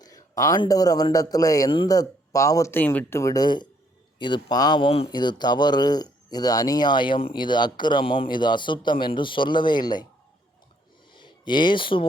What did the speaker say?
ஆண்டவர் அவனிடத்தில் எந்த பாவத்தையும் விட்டுவிடு, இது பாவம், இது தவறு, இது அநியாயம், இது அக்கிரமம், இது அசுத்தம் என்று சொல்லவே இல்லை. இயேசு.